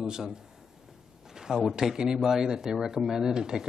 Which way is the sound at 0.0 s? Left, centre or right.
Centre.